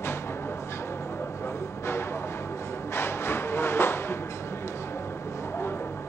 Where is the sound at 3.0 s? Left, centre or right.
Left.